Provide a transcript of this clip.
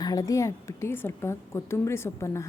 ಹಳದಿ ಹಾಕ್ಬಿಟ್ಟು ಸ್ವಲ್ಪ ಕೊತ್ತಂಬರಿ ಸೊಪ್ಪನ್ನು.